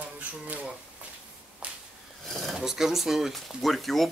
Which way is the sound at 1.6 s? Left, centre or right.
Centre.